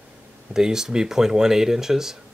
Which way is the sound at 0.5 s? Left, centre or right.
Centre.